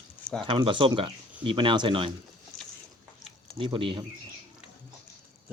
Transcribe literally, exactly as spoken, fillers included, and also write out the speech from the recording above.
ถ้ามันผสมก็บีบมะนาวใส่หน่อย นี่พอดีครับ